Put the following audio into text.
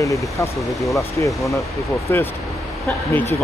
Castle video last year when it was our first meeting.